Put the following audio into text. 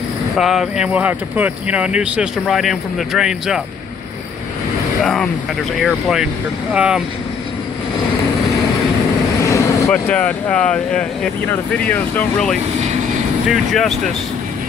And we'll have to put, you know, a new system right in from the drains up. There's an airplane. But you know, the videos don't really do justice.